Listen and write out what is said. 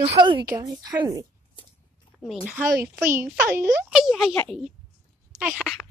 Hurry, guys, hurry. I mean, hurry, free, hurry, hurry, hurry.